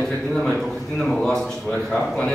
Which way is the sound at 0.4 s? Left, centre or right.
Centre.